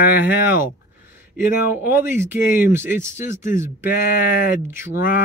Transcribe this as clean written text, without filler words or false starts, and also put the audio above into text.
hell? You know, all these games, it's just this bad drama.